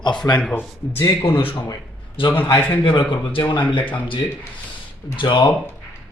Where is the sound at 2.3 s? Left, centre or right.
Left.